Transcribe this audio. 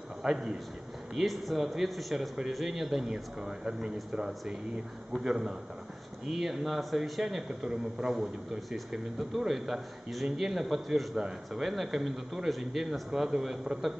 Одежде. Есть соответствующее распоряжение Донецкой администрации и губернатора. И на совещаниях, которые мы проводим, в том числе с комендатурой, это еженедельно подтверждается. Военная комендатура еженедельно складывает протокол.